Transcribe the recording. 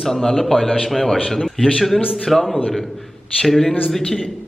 İnsanlarla paylaşmaya başladım. Yaşadığınız travmaları çevrenizdeki